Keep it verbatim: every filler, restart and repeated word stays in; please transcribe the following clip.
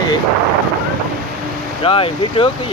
Rồi phía trước quý vị.